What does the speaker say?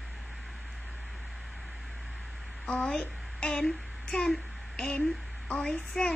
I M tem M I.